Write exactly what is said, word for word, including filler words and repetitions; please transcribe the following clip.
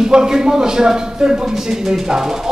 In qualche modo c'era più tempo di sedimentarla.